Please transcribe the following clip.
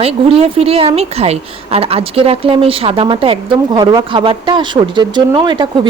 ঘুরিয়ে ফিরিয়ে আমি খাই। আর আজকে রাখলাম এই সাদামাটা একদম ঘরোয়া খাবারটা, শরীরের জন্যও এটা খুবই।